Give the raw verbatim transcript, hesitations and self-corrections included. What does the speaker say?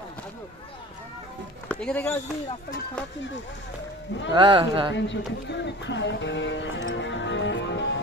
দেখে দেখে আসবি, রাস্তা খুব খারাপ কিন্তু। হ্যাঁ হ্যাঁ।